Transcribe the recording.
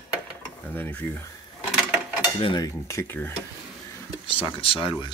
And then if you get in there, you can kick your socket sideways.